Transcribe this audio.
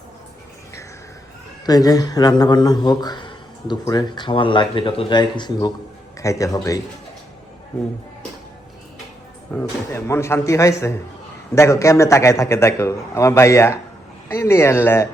তো এই যে রান্না বান্না হোক, দুপুরে খাবার লাগবে, যত যাই কিছু হোক খাইতে হবেই। মন শান্তি হয়েছে? দেখো কেমনে তাকায় থাকে, দেখো আমার ভাইয়া। আল্লাহ।